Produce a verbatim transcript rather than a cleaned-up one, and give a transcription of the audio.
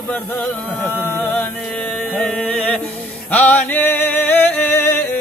Berdane. Ane.